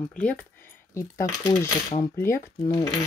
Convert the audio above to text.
Комплект. И такой же комплект, но